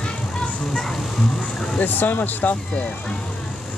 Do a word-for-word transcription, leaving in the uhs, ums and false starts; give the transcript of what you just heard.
There's so much stuff there.